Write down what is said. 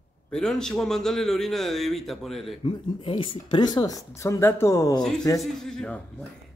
Perón llegó a mandarle la orina de Evita, ponele. Pero esos son datos. Sí. No, bueno.